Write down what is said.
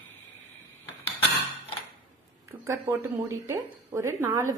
cooker போட்டு மூடிட்டு ஒரு 4